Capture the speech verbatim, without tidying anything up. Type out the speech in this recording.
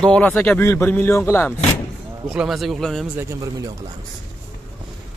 Xudo xohlasa aka, bu yil bir million qilamiz. Uxlamasak uxlamaymiz, lekin bir million qilamiz.